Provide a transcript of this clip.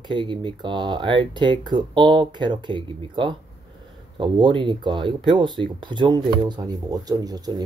Cake입니까? I'll take a carrot cake입니까? 자, one이니까 이거 배웠어. 이거 부정대명사니 뭐 어쩌니 저쩌니.